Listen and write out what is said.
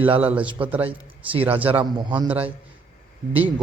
Lala Lajpat Rai, C Rajaram Mohan Roy, D.